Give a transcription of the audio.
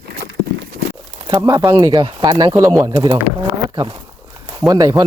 ครับมาฟังนี่ก็ปานหนังคนละม้วนครับพี่น้องครับ ม้วนใดพอ